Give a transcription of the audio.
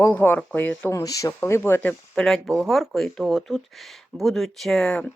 Болгаркою, тому що коли будете пиляти болгаркою, то тут будуть.